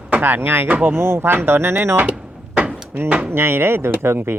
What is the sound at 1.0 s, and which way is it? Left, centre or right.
Speech, right.